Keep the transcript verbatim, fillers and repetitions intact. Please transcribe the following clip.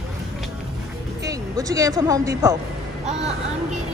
King, what you getting from Home Depot? Uh, I'm getting.